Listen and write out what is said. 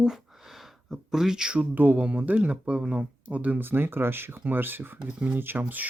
Причудова модель, напевно, один з найкращих мерсів від Minichamps.